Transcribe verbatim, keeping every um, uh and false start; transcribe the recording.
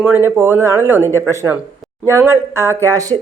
ഹണിമൂണിന് പോകുന്നതാണല്ലോ നിന്റെ പ്രശ്നം. ഞങ്ങൾ ആ ക്യാഷ്.